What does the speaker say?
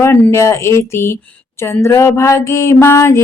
बंड्या येती. चंद्रभागी माझे.